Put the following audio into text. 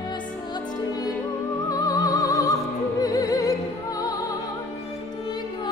Es hat die Nachtigall.